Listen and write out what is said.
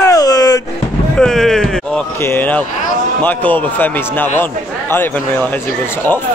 Hey. Okay, now Michael Obafemi's now on. I didn't even realise he was off.